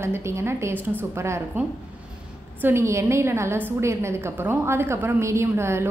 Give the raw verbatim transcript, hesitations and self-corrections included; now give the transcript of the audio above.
கலந்துட்டிங்கன்னா டேஸ்ட்டும் சூப்பராக இருக்கும். ஸோ நீங்கள் எண்ணெயில் நல்லா சூடேறினதுக்கப்புறம் அதுக்கப்புறம் மீடியம் லோ.